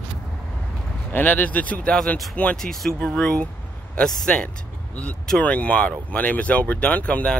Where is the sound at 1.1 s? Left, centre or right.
Left.